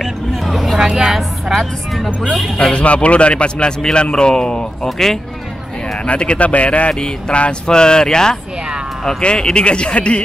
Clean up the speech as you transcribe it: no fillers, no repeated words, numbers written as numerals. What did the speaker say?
Kurangnya 150. 150 dari 499, bro. Oke. Ya, nanti kita bayarnya di transfer ya. Siap. Oke, ini gak jadi.